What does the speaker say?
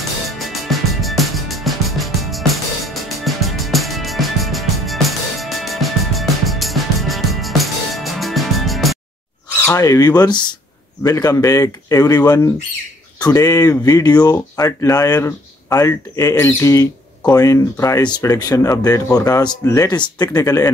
Hi viewers, welcome back everyone. Today video Altlayer Alt ALT coin price prediction update forecast latest technical.